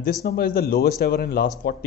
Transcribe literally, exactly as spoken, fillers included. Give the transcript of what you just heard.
This number is the lowest ever in last forty.